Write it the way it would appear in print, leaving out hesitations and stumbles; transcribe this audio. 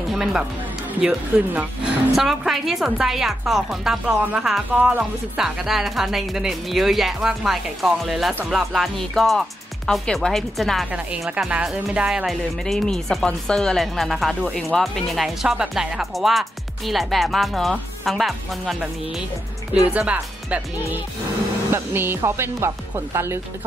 ให้มันแบบเยอะขึ้นเนาะสำหรับใครที่สนใจอยากต่อขนตาปลอมนะคะ ก็ลองไปศึกษากันได้นะคะ ในอินเทอร์เน็ตมีเยอะแยะมากมายไก่กองเลยแล้วสำหรับร้านนี้ก็เอาเก็บไว้ให้พิจารณากันเองแล้วกันนะเอ้ยไม่ได้อะไรเลยไม่ได้มีสปอนเซอร์อะไรทั้งนั้นนะคะ ดูเองว่าเป็นยังไงชอบแบบไหนนะคะ เพราะว่ามีหลายแบบมากเนาะทั้งแบบงอนๆแบบนี้ หรือจะแบบนี้ แบบนี้เขาเป็นแบบขนตาลึกเขา